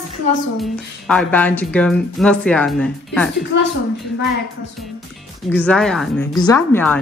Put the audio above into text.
Klas olmuş. Ay bence nasıl yani? Üstü klas olmuş. Bayağı klas olmuş. Güzel yani. Güzel mi yani?